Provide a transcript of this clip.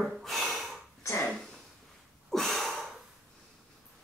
10.